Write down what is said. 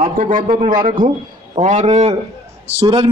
आपको बहुत बहुत मुबारक हो। और सूरज।